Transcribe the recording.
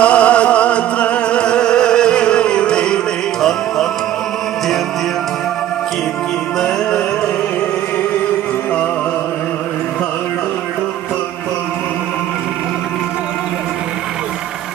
യാത്രയുടെ അന്ത്യം.